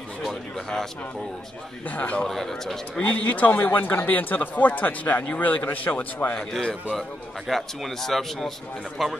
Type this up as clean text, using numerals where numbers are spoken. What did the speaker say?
Going to do the Heisman pose if I would have got that touchdown. Well, you told me it wasn't going to be until the fourth touchdown. You really going to show it swag. I did, but I got 2 interceptions and the punt.